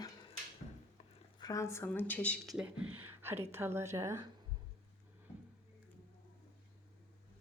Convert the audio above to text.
Fransa'nın çeşitli haritaları.